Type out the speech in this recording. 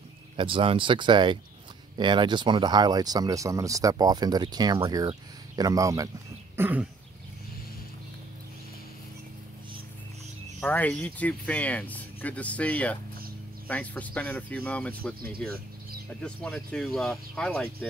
At Zone 6A, and I just wanted to highlight some of this. I'm going to step off into the camera here in a moment. All right, YouTube fans, good to see you. Thanks for spending a few moments with me here. I just wanted to highlight this.